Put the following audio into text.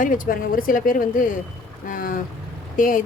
மாதிரி வச்சு பாருங்கள். ஒரு சில பேர் வந்து.